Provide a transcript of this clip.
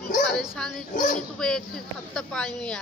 परेशानी इतनी है कि वो एक एक हफ्ता पानी नहीं।